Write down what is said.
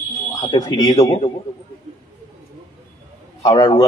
হাতে ফিরিয়ে দেবো। হাওড়া রুরাল।